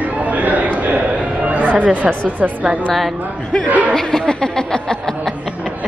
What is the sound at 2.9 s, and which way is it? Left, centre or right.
Speech, centre.